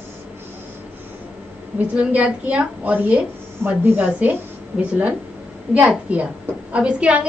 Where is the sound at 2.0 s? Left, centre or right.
Right.